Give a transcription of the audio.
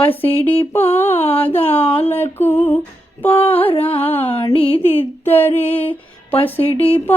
పసిడి పాదాలకు పారాణిదిద్దరే, పసిడి.